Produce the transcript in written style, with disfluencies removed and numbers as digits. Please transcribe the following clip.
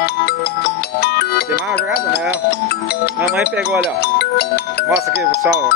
Tem mais uma jogada? Não. Mamãe pegou ali, ó. Mostra aqui, pessoal.